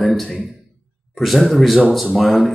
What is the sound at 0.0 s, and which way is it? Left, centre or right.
A man's voice, centre.